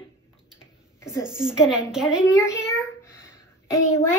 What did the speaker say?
Because this is gonna get in your hair anyway.